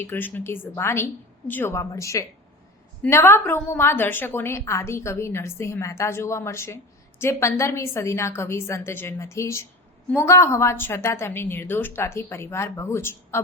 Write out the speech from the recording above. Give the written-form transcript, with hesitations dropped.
કૃષ્ણ કી જુબાની જોવા મળશે. નવા પ્રોમોમાં દર્શકોને આદિ કવિ નરસિંહ મહેતા જોવા મળશે, જે 15મી સદીના કવિ સંત જન્મથી જ મૂંગા હોવા છતાં તેમની નિર્દોષતાથી પરિવાર બહુ જ.